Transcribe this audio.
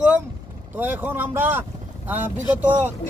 তো এখন আমরা বিগত